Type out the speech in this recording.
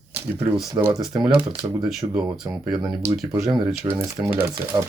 І плюс давати стимулятор, це буде чудово в цьому поєднанні. Будуть і поживні речовини, і стимуляція. А